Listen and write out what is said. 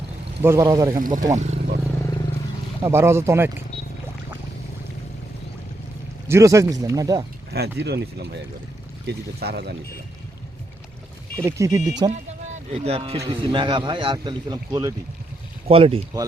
10-12 হাজার এখন বর্তমান। না, 12,000 তো অনেক। জিরো সাইজ নিয়েছিলেন না এটা? হ্যাঁ, জিরো নিয়েছিলাম ভাই, একবারে কেজিতে 4,000 নিয়েছিলাম। এটা কি ফিড দিচ্ছেন? এটা ফিট দিছি মেগা ভাই, আর একটা লিখছিলাম কোয়ালিটি। কোয়ালিটি।